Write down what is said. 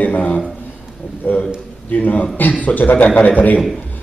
Din societatea în care trăim.